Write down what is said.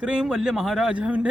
ഇത്രയും വലിയ മഹാരാജാവിന്റെ.